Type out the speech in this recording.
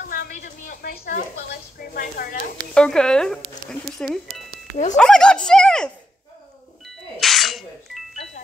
Allow me to mute myself while I scream my heart out. Okay. Interesting. Oh my god, Sheriff! Hey, language. Okay.